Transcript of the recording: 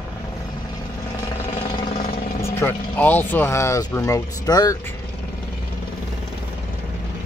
This truck also has remote start.